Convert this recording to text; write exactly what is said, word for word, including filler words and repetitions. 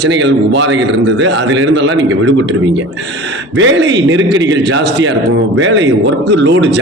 பிரச்சனைகள், உபாதைகள் இருந்தது, அதிலிருந்தெல்லாம் நீங்கள் விடுபட்டுருவீங்க. வேலை நெருக்கடிகள் ஜாஸ்தியாக இருக்கும். வேலை ஒர்க்கு லோடு.